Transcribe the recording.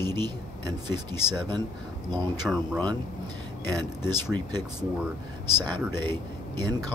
80 and 57 long-term run. And this free pick for Saturday in